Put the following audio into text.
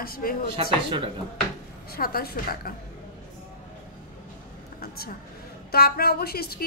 আসবে হচ্ছে 2700 টাকা। 2700 টাকা। আচ্ছা, তো আপনারা অবশ্যই।